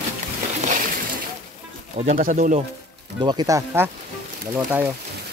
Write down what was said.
O, diyan ka sa dulo. Duwa kita, ha? Dalawa tayo.